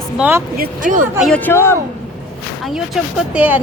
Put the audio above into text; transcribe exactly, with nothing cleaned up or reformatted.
Facebook? YouTube. Ay, YouTube. Ang YouTube ko, te.